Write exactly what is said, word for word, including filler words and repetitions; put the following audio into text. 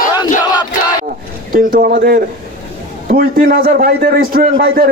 কিন্তু আমাদের দুই তিন হাজার ভাইদের, স্টুডেন্ট ভাইদের।